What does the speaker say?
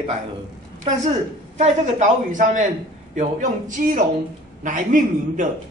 百合，但是在这个岛屿上面有用基隆来命名的。